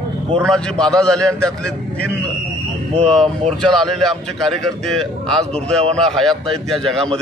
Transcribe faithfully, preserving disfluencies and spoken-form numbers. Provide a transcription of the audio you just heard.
कोरोनाची बाधा झाली आणि त्यातले तीन मोर्चाला आलेले आमचे कार्यकर्ते आज दुर्दैवानं हयात नाहीत या जगामध्ये.